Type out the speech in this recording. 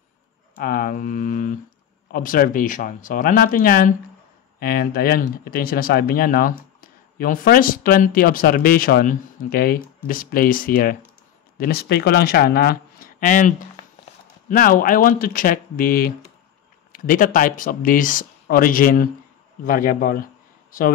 observation. So, run natin yan. And ayan, ito yung sinasabi niya, no? Yung first 20 observation, okay, displays here. Dinisplay ko lang siya na. And now, I want to check the data types of this origin variable. So,